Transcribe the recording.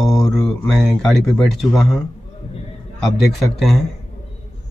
और मैं गाड़ी पे बैठ चुका हूँ, आप देख सकते हैं।